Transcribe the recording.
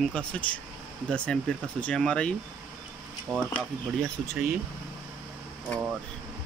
का switch 10 ampere का switch है हमारा ये, और काफ़ी बढ़िया स्विच है ये। और।